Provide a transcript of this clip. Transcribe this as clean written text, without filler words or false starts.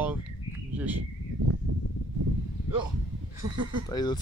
Můžeš. Jo. Tady.